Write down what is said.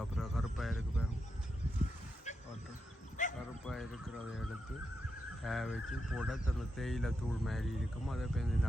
அப்புறம் கருப்பாக இருக்கு பாருங்க. கருப்பாக இருக்கிறத எடுத்து காய வச்சு போட அந்த தேயிலை தூள் மாதிரி இருக்கும். அதை இப்போ இந்த.